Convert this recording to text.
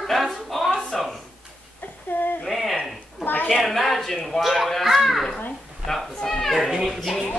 That's awesome! Man, I can't imagine why I would ask you to not put something here. Give me.